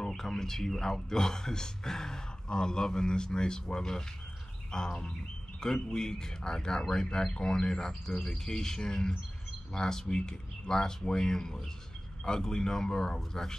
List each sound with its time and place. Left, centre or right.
0.0 s speech: centre